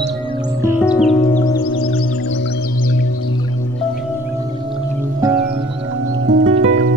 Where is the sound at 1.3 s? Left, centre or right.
Centre.